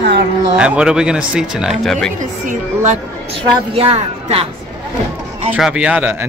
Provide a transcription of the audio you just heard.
And what are we going to see tonight, Debbie? We're going to see La Traviata. Traviata. And